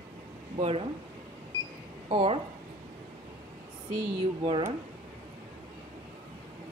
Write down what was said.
Bottom or Cu boron.